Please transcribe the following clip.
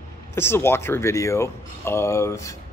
This is a walkthrough video of